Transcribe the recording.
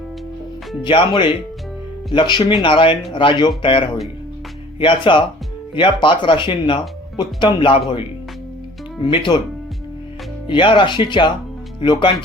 ज्यामुळे लक्ष्मी नारायण राजयोग तयार होईल. याचा या पाच राशींना उत्तम लाभ होईल. मिथुन या राशीच्या लोकांच्या.